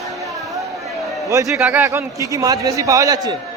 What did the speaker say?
বলছি কাকা, এখন কি কি মাছ বেশি পাওয়া যাচ্ছে?